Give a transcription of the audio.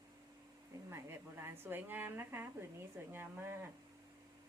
เป็นไหมแบบโบราณสวยงามนะคะผืนนี้สวยงามมาก